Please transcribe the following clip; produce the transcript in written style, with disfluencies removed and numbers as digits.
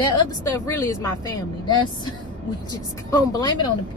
That other stuff really is my family. That's, we just gonna blame it on the